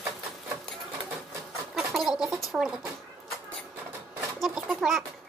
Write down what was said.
और थोड़ी देर के लिए इसे छोड़ देते हैं। जब इसको थोड़ा